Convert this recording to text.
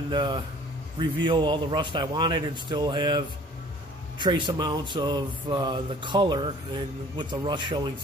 Reveal all the rust I wanted and still have trace amounts of the color and with the rust showing.